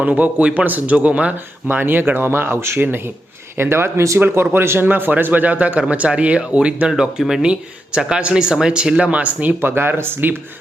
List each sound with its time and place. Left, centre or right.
0.0 s a man's voice: right
1.6 s speech: right
2.7 s speech: right
3.6 s speech: right
4.2 s speech: right
4.9 s a man's voice: right
6.9 s speech: centre
7.4 s speech: centre
9.5 s speech: right